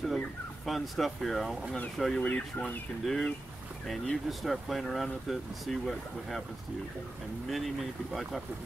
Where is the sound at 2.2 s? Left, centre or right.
Left.